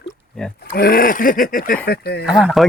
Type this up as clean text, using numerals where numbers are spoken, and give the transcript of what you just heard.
Yan.